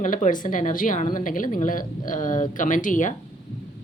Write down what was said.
നിങ്ങളുടെ പേഴ്സന്റെ എനർജി ആണെന്നുണ്ടെങ്കിൽ നിങ്ങൾ കമൻറ്റ് ചെയ്യുക.